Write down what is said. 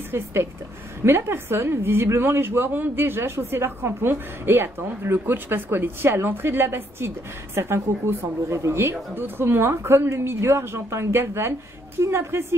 Se respecte. Mais la personne, visiblement les joueurs ont déjà chaussé leurs crampons et attendent le coach Pasqualetti à l'entrée de la Bastide. Certains crocos semblent réveillés, d'autres moins, comme le milieu argentin Galvan qui n'apprécie